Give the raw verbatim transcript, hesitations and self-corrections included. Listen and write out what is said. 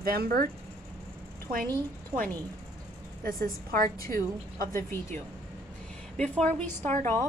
November twenty twenty. This is part two of the video. Before we start off,